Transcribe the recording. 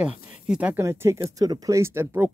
He's not going to take us to the place that broke.